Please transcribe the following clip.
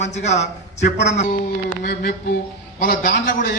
మంచిగా చెప్పడం మెప్పు మళ్ళీ దాంట్లో కూడా.